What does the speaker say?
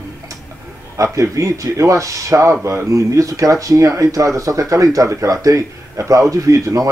A Q20, eu achava no início que ela tinha a entrada, só que aquela entrada que ela tem é para áudio e vídeo, não